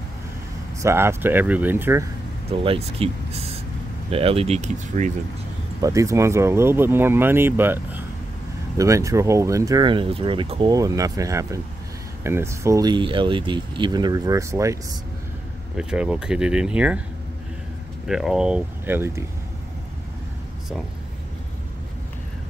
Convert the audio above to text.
So after every winter, the LED keeps freezing. But these ones are a little bit more money, but they went through a whole winter and it was really cool and nothing happened. And it's fully LED, even the reverse lights, which are located in here, they're all LED. So.